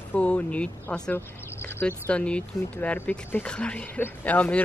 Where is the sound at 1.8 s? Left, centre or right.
Centre.